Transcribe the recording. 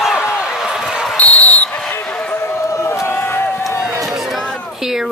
Here.